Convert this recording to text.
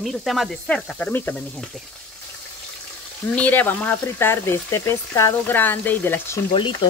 Mire usted más de cerca, permítame, mi gente. Mire, vamos a fritar de este pescado grande y de las chimbolitos.